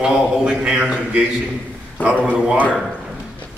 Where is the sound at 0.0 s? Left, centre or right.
Centre.